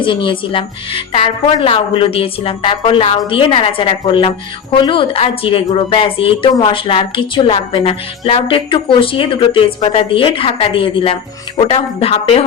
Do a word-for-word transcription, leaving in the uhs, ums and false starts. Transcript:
ভেজে নিয়েছিলাম। তারপর লাউগুলো দিয়েছিলাম। তারপর লাউ দিয়ে নাড়াচাড়া করলাম। হলুদ আর জিরে গুঁড়ো, ব্যাস এই তো মশলা, আর কিচ্ছু লাগবে না। লাউটা একটু কষিয়ে দুটো তেজপাতা দিয়ে ঢাকা দিয়ে দিলাম। ওটা ভাপে।